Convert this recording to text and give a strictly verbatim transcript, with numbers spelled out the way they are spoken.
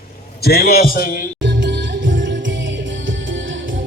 Jai Vasavi.